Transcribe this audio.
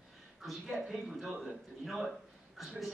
Because you get people, don't they, you know, because people